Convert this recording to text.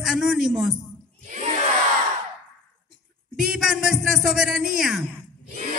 Anónimos. ¡Viva! ¡Viva nuestra soberanía! ¡Viva!